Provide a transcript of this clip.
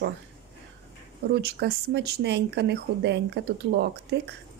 Ручка смачненька, не худенька, тут локтик.